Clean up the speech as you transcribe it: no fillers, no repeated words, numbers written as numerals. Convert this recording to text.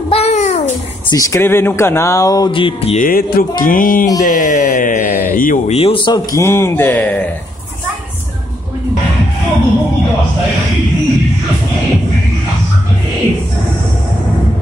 Bom. Se inscreva no canal de Pietro Kinder e o Wilson Kinder. Todo mundo gosta.